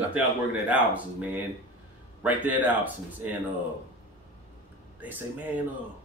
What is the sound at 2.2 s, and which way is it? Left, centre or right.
Speech, centre.